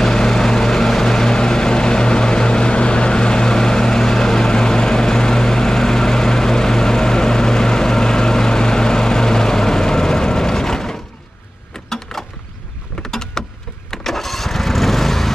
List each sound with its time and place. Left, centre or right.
0.0 s vehicle: centre
11.9 s a sound: centre
13.8 s vehicle: centre